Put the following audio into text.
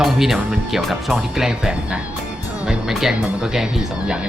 ช่องพี่เนี่ยมันเกี่ยวกับช่องที่แกล้งแฟนนะ ไม่แกล้งมันมันก็แกล้งพี่สองอย่าง